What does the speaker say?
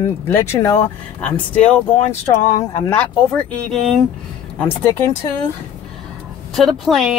Let you know I'm still going strong. I'm not overeating. I'm sticking to the plan.